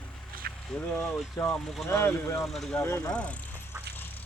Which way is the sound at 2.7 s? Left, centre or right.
Left.